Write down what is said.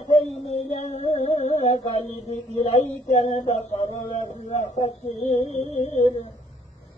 ينقلب إليك البصر وهو حسير.